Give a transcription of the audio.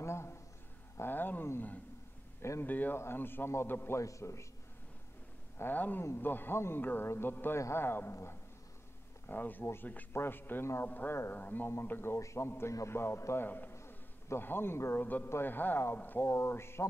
And India and some other places. And the hunger that they have, as was expressed in our prayer a moment ago, something about that. The hunger that they have for something.